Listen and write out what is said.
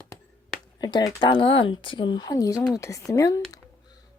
일단은 지금 한 이 정도 됐으면.